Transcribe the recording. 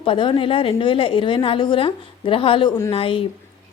10వ నెల 2024 గ్రహాలు ఉన్నాయి.